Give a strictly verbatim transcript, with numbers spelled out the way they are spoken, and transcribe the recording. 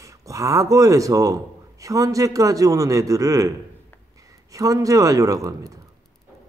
과거에서 현재까지 오는 애들을 현재 완료라고 합니다.